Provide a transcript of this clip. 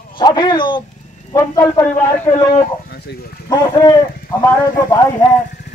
सभी लोग, कुंतल परिवार के लोग, दूसरे हमारे जो भाई हैं।